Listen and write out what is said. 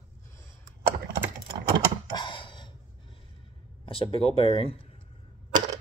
That's a big old bearing.